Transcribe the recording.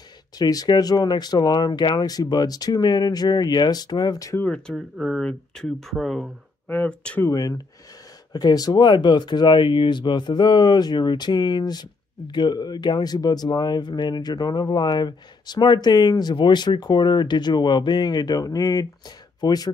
Today's schedule, next alarm, Galaxy Buds 2 Manager. Yes. Do I have 2 or 3 or 2 Pro? I have 2 in. Okay, so we'll add both because I use both of those. Your routines, Galaxy Buds Live Manager, don't have live. Smart Things, voice recorder, digital well-being, I don't need. Voice